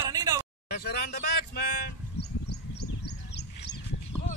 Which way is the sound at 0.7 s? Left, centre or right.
Left.